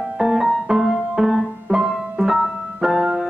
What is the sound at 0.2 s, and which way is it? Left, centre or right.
Music, centre.